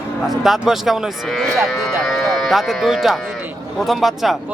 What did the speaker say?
আচ্ছা, দাঁত বয়স কেমন হয়েছে? দুই দাঁত, দুই দাঁত। দাঁতে দুইটা। প্রথম বাচ্চা?